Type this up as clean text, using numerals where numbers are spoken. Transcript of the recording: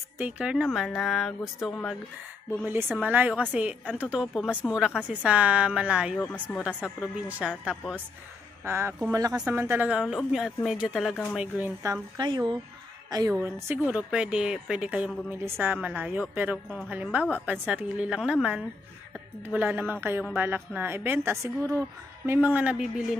Taker naman na gustong bumili sa malayo, kasi ang totoo po, mas mura kasi sa malayo, mas mura sa probinsya. Tapos kung malakas naman talaga ang loob nyo at medyo talagang may green thumb kayo, ayun, siguro pwede kayong bumili sa malayo. Pero kung halimbawa, pansarili lang naman at wala naman kayong balak na ibenta, siguro may mga nabibili.